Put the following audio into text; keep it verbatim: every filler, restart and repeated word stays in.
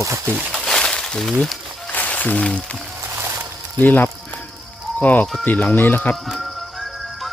ปกติ หรือ สิ่ง ลี้ลับ ก็กุฏิหลังนี้แหละครับ